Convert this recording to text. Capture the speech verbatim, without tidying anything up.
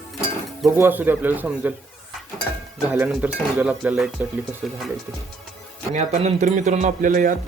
बघू, असू दे, आपल्याला समजेल झाल्यानंतर समजेल आपल्याला एक्झॅक्टली कसं झालंय ते. आणि आता नंतर मित्रांनो, आपल्याला यात.